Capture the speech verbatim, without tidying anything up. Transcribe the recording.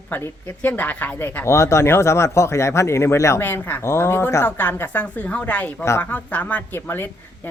ผลิตเชียงดาขายได้ค่ะ อ๋อตอนนี้เขาสามารถเพาะขยายพันธุ์เองได้หมดแล้ว แมนค่ะ อ๋อ ถ้ามีคน ครับ ต้องการก็สั่งซื้อเฮาได้เพราะว่าเฮาสามารถเก็บเมล็ด